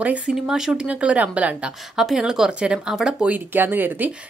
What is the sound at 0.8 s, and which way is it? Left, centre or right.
Speech, right.